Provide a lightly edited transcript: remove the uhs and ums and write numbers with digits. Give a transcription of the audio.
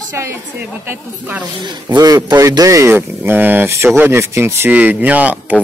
Захищаєте вот эту скаргу? Ви, по ідеї, сьогодні в кінці дня.